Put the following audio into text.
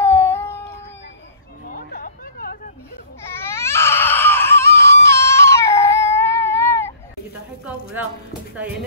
기도 할 거고요. 그래서 얘는.